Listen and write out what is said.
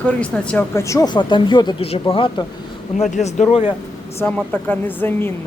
Корисна ця алкачофа, там йода дуже багато, вона для здоров'я сама така незамінна.